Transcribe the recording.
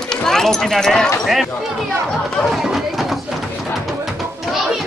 Dan loopt hij naar de.